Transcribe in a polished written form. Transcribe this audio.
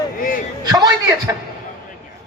সময় দিয়েছেন।